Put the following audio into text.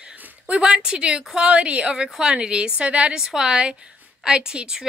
We want to do quality over quantity, so that is why I teach.